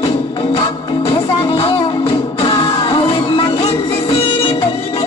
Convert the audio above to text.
Yes, I am. Oh, with my Kansas City baby.